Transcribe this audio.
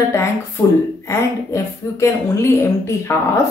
The tank full, and if you can only empty half,